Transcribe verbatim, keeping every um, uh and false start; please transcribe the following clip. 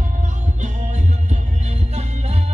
ลอยกระทงกันแล้ว